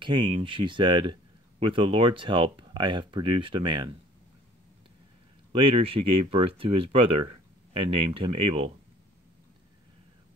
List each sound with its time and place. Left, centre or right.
0.0 s speech: centre
5.5 s speech: centre